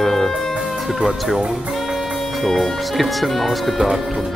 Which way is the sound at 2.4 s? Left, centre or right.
Centre.